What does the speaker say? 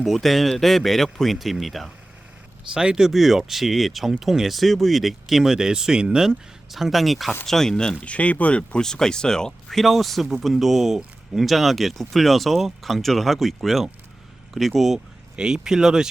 모델의 매력 포인트입니다. Side view 역시 정통 SUV 느낌을 낼 수 있는 상당히 각져 있는 shape을 볼 수가 있어요. Wheelhouse 부분도 웅장하게 부풀려서 강조를 하고 있고요. 그리고 A pillar를